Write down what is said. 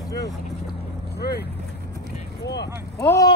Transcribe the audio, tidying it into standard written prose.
2, 3, 4.